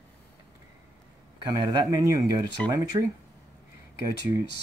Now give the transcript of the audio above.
Come out of that menu and go to telemetry. Go to